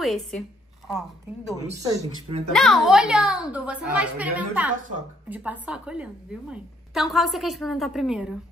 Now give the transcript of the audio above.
Esse? Ó, tem dois. Não sei, tem que experimentar. Não, primeiro, olhando. Você não vai experimentar. De paçoca. De paçoca, olhando, viu, mãe? Então, qual você quer experimentar primeiro?